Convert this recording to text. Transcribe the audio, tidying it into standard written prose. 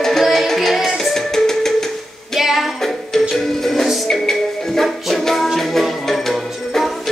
Blankets. Yeah. What you want.